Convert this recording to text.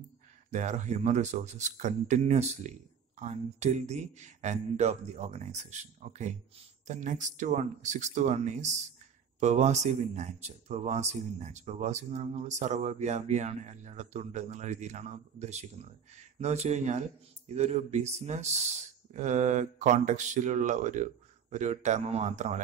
Their human resources continuously until the end of the organization. Okay, the next one, sixth one is pervasive in nature. Pervasive in nature. Pervasive എന്ന് പറയുമ്പോൾ നമ്മൾ സർവ്വവ്യാപിയാണ്, എല്ലായിടത്തും ഉണ്ട് എന്നുള്ള രീതിയിലാണ് ഉദ്ദേശിക്കുന്നത്. എന്ന് വെച്ച് കഴിഞ്ഞാൽ ഇതൊരു ബിസിനസ് കോണ്ടെക്സ്റ്റിലുള്ള ഒരു ടേം മാത്രമല്ല.